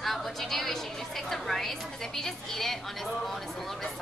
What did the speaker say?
What you do is you just take some rice, because if you just eat it on its own, it's a little bit.